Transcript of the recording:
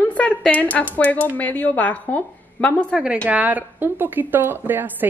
Un sartén a fuego medio bajo, vamos a agregar un poquito de aceite.